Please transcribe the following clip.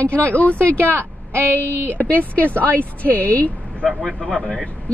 And can I also get a hibiscus iced tea? Is that with the lemonade?